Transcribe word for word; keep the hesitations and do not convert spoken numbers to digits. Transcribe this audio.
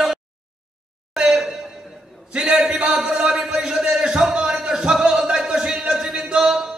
সিলেট বিভাগ গণদাবি পরিষদের সম্মানিত সকল দায়িত্বশীল নেতৃবৃন্দ।